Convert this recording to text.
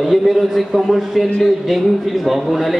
यो मेरो चाहिँ commercially debut film भएको हुनाले।